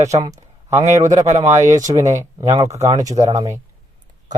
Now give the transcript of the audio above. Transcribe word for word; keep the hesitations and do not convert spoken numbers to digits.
ശേഷം അങ്ങയുടെ ഉദരഫലമായ യേശുവിനെ ഞങ്ങൾക്ക് കാണിച്ചു തരണമേ.